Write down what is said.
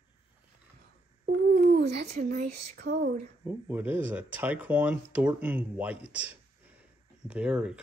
Ooh, that's a nice code. Ooh, it is a Tyquan Thornton White. Very